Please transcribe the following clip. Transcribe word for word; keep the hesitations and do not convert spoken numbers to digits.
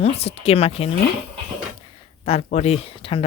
চটকে মাখিয়ে নেব, তারপরে ঠান্ডা।